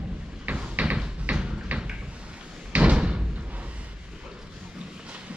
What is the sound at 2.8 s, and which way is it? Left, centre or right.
Slam, right.